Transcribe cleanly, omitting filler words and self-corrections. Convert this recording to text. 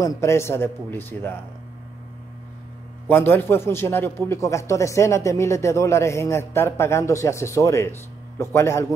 Empresa de publicidad. Cuando él fue funcionario público gastó decenas de miles de dólares en estar pagándose asesores, los cuales algunos